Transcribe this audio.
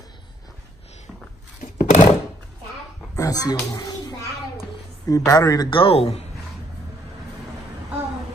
That's the old one. We need battery to go. Oh.